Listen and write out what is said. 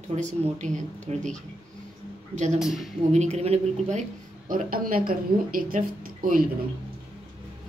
थोड़े से मोटे हैं, थोड़े देखिए ज़्यादा वो भी नहीं करे मैंने, बिल्कुल बारीक। और अब मैं कर रही हूँ एक तरफ ऑयल गर्म।